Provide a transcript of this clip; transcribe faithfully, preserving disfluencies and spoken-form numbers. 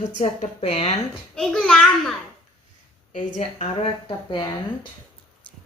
হচ্ছে একটা প্যান্ট। এগুলো আমার। এই যে আরো একটা প্যান্ট।